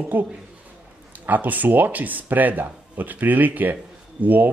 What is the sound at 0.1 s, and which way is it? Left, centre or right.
Speech, right.